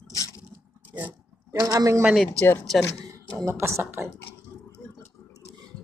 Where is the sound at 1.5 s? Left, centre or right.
Right.